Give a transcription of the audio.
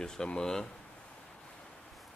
อยู่เสมอ